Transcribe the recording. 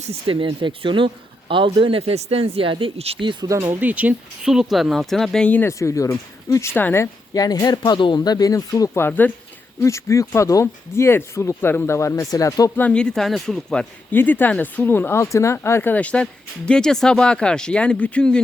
Sistemi enfeksiyonu aldığı nefesten ziyade içtiği sudan olduğu için sulukların altına, ben yine söylüyorum, 3 tane, yani her padoğumda benim suluk vardır. 3 büyük padoğum, diğer suluklarım da var mesela, toplam 7 tane suluk var. 7 tane suluğun altına arkadaşlar gece sabaha karşı, yani bütün gün.